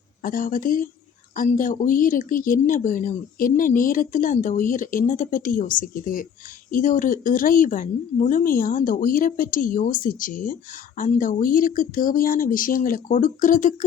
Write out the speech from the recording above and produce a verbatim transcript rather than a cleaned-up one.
அதாவது அந்த உயிருக்கு என்ன வேணும், என்ன நேரத்தில் அந்த உயிர் என்னத்தை பற்றி யோசிக்குது, இது ஒரு இறைவன் முழுமையாக அந்த உயிரை பற்றி யோசித்து அந்த உயிருக்கு தேவையான விஷயங்களை கொடுக்கறதுக்கு.